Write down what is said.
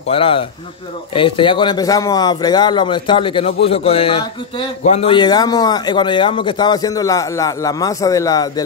Cuadrada. No, pero ya cuando empezamos a fregarlo, a molestarlo y que no puso con el, cuando llegamos que estaba haciendo la masa de la.